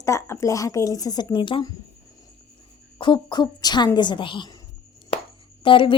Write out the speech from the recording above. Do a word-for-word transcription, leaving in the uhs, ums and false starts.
आता आपल्या ह्या कैरीच्या चटणीचा खूप खूप छान दिसत आहे. तर.